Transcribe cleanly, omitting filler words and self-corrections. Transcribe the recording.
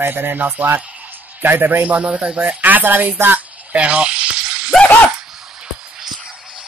Tenernos jugar. Hasta la vista, perro.